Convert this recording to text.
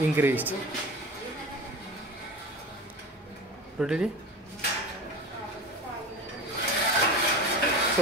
Increased. Rotate.